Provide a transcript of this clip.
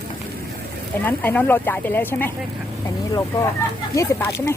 ไอ้นั้นเราจ่ายไปแล้วใช่ไหม ใช่ค่ะ อันนี้เราก็20 บาทใช่ไหม